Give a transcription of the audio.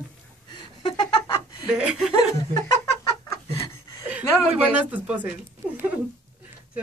No, muy buenas tus poses.